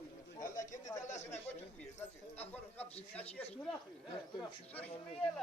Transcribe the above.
Tarla kendi tarlasına götürmüyor zaten. Ahırın kapısını açıyor. Bırakıyor. He, bırakıyor.